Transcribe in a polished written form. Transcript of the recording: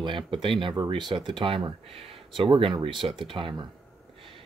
Lamp, but they never reset the timer. So we're going to reset the timer.